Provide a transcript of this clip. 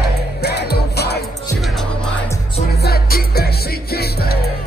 Bad little vibe, she been on my mind. Soon as I get back, she kick.